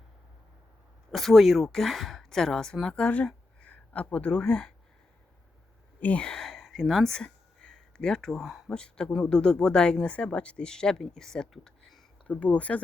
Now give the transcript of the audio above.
Свої руки. Це раз, вона каже. А по-друге, і фінанси. Для чого? Бачите, так воно вода як несе, бачите, і щебінь, і все тут. Тут було все.